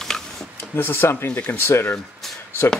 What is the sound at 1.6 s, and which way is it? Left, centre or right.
Speech, left.